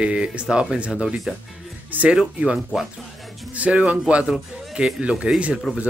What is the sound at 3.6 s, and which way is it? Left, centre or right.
Speech, right.